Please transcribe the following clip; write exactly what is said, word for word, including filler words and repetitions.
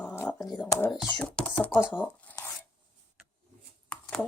만지던 걸 슉 섞어서.